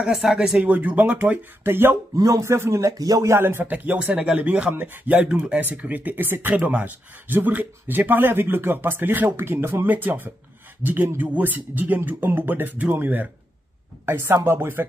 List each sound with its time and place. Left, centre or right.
0.0 s speech: centre
0.6 s speech: right
1.6 s a woman's voice: right
2.1 s speech: right
3.3 s a woman's voice: right
3.7 s speech: right
9.8 s a woman's voice: right